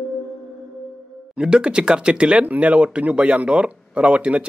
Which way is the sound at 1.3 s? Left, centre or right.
Centre.